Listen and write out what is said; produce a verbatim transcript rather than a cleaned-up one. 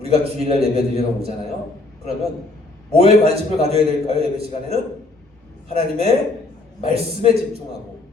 우리가 주일날 예배 드리러 오잖아요. 그러면 뭐에 관심을 가져야 될까요? 예배 시간에는 하나님의 말씀에 집중하고.